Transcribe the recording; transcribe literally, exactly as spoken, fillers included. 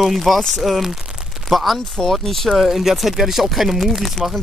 Irgendwas ähm, beantworten. Ich, äh, in der Zeit werde ich auch keine Movies machen.